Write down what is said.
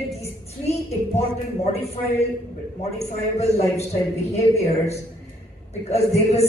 These three important modifiable lifestyle behaviors because they were